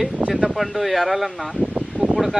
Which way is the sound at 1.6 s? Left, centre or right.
Right.